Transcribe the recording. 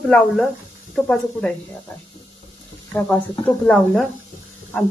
लावलं. तुपाचं कुठं आहे? हे काय, हे का असं तूप लावलं आणि.